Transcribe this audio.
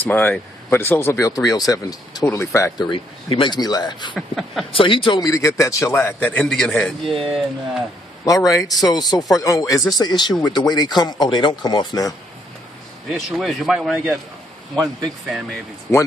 Mine, but it's Oldsmobile 307, totally factory. He makes me laugh. So he told me to get that shellac, that Indian head. Yeah, nah. All right, so far, oh, is this an issue with the way they come? Oh, they don't come off now. The issue is you might want to get one big fan maybe. One.